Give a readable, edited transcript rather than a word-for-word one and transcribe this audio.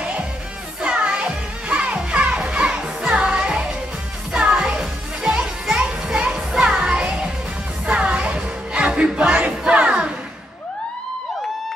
Side, hey, hey, hey, side, side, six, six, six, side, side, everybody funk.